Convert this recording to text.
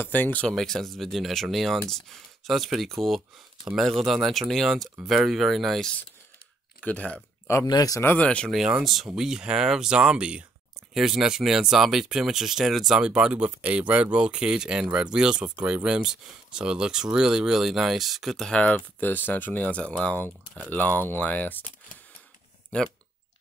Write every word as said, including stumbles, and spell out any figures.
Thing, so it makes sense to do Nitro Neons. So that's pretty cool. So Megalodon Nitro Neons, very, very nice. Good to have. Up next, another Nitro Neons, we have Zombie. Here's the Nitro Neon Zombie. It's pretty much your standard zombie body with a red roll cage and red wheels with gray rims. So it looks really, really nice. Good to have this Nitro Neons at long, at long last. Yep.